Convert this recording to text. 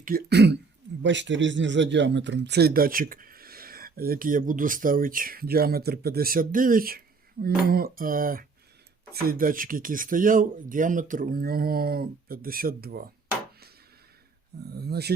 Бачите, різні за діаметром. Цей датчик, який я буду ставити, діаметр 59 у нього, а цей датчик, який стояв, діаметр у нього 52. Значить,